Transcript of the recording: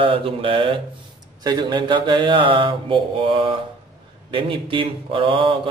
Dùng để xây dựng lên các cái bộ đếm nhịp tim, qua đó có.